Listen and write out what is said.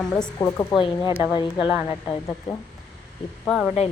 നമ്മൾ സ്കൂളിലേക്ക് പോയിന് ഇടവഴികളാണ് കേട്ടോ ഇതൊക്കെ. ഇപ്പോൾ അവിടെ.